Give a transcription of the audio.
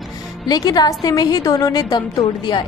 लेकिन रास्ते में ही दोनों ने दम तोड़ दिया।